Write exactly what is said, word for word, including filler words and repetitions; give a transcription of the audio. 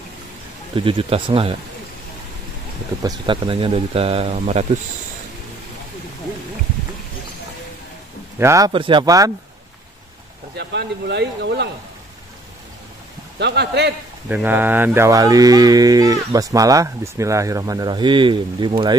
Tujuh juta setengah ya. Satu peserta kenanya dua juta lima ratus. Ya, persiapan. Persiapan dimulai, nggak ulang. Sok Astrid. Dengan diawali basmalah, bismillahirrahmanirrahim. Dimulai.